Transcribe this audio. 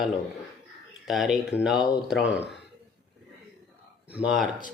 ચાલો, તારીખ 9/3 માર્ચ.